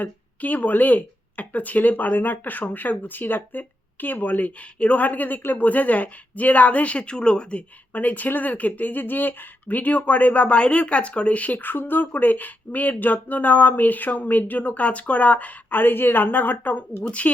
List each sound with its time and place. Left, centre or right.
0.0 s speech: left
7.9 s speech: left
17.0 s speech: left